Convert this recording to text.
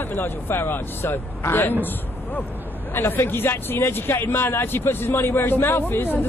For Nigel Farage, so and I think he's actually an educated man that actually puts his money where his mouth is and